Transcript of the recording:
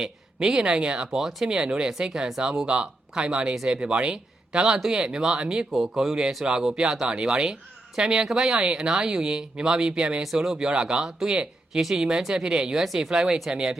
မိခင်နိုင်ငံအပေါ်ချစ်မြတ်နိုးတဲ့စိတ်ခံစားမှုကခိုင်မာနေဆဲဖြစ်ပါတယ်။ဒါကသူ့ရဲ့မြန်မာအမြစ်ကိုဂုဏ်ယူတယ်ဆိုတာကိုပြသနေပါတယ်။ချန်ပီယံခါးပတ်ရရင်အနားယူရင်မြန်မာပြည်ပြန်မယ်ဆိုလို့ပြောတာကသူ့ရဲ့ရေရှည်ရည်မှန်းချက်ဖြစ်တဲ့ UFC Flyweight Champion။